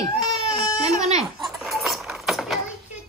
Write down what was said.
Ném con này.